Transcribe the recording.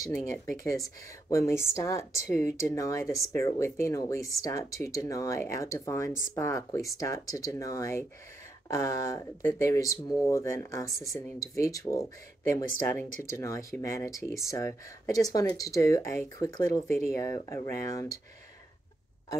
It because when we start to deny the spirit within, or we start to deny our divine spark, we start to deny that there is more than us as an individual, then we're starting to deny humanity. So I just wanted to do a quick little video around